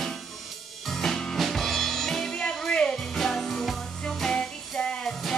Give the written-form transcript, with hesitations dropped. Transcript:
Maybe I've written just one too many sad,